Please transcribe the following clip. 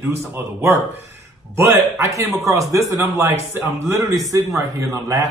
Do some other work. But I came across this and I'm like, I'm literally sitting right here and I'm laughing.